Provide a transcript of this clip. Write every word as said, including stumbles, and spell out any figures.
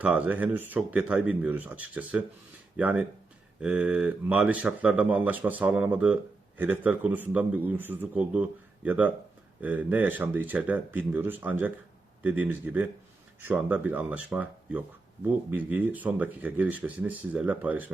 Taze. Henüz çok detay bilmiyoruz açıkçası. Yani e, mali şartlarda mı anlaşma sağlanamadı, hedefler konusunda mı bir uyumsuzluk oldu ya da e, ne yaşandı içeride bilmiyoruz. Ancak dediğimiz gibi şu anda bir anlaşma yok. Bu bilgiyi, son dakika gelişmesini sizlerle paylaşmak.